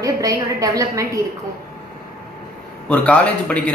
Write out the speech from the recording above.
பிரெயினோட development இருக்கும். ஒரு college படிக்கிற.